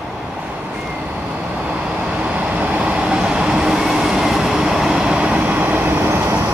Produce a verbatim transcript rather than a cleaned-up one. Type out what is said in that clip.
(no speech)